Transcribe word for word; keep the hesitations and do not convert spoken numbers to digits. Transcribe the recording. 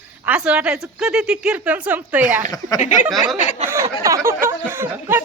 असं वाटायचं कधी ती कीर्तन संपतं या. का बरं?